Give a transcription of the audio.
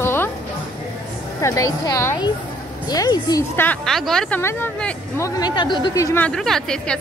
Tá R$ 10. E é isso, gente. Agora tá mais movimentado do que de madrugada. Vocês querem